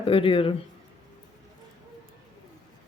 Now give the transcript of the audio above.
Örüyorum.